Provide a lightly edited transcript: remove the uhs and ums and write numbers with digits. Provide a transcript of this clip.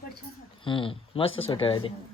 मस्त स्वेटर आहे ते.